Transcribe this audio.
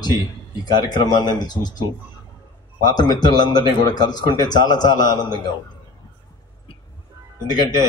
వచ్చి ఈ కార్యక్రమాన్ని చూస్తూ పాత మిత్రులందరినీ కూడా కలుసుకుంటే చాలా చాలా ఆనందంగా ఉంది. ఎందుకంటే